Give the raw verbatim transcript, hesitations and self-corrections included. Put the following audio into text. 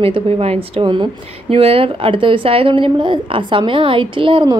സമയത്ത് പോയി വാങ്ങിച്ചിട്ട് വന്നു. ന്യൂ ഇയർ അടുത്ത ദിവസം ആയതുകൊണ്ട് നമ്മൾ ആ സമയം ആയിട്ടില്ലായിരുന്നു.